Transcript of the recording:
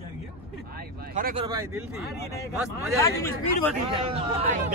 ખરેખર ભાઈ, દિલથી મસ્ત મજા આવી. સ્પીડ વધી જાય.